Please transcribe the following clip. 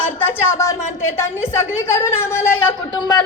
भारताचे आभार मानते. त्यांनी सगळीकडून आम्हाला या कुटुंबाला.